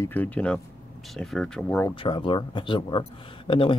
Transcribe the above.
You could, you know, if you're a world traveler, as it were. And then we